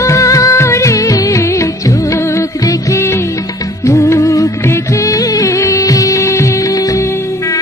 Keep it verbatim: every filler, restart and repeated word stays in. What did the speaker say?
চোখ দেখে মুখ দেখে।